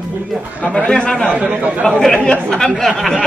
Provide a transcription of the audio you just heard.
Kameranya sana. Kameranya sana.